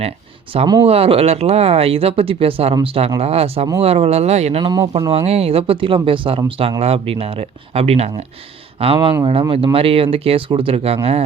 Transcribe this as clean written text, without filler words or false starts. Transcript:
சமூக ஆர்வலர்லாம் இதை பற்றி பேச ஆரம்பிச்சிட்டாங்களா? சமூக ஆர்வலர்லாம் என்னென்னமோ பண்ணுவாங்க, இதை பற்றிலாம் பேச ஆரம்பிச்சிட்டாங்களா அப்படின்னாங்க. ஆமாங்க மேடம், இந்த மாதிரி வந்து கேஸ் கொடுத்துருக்காங்க.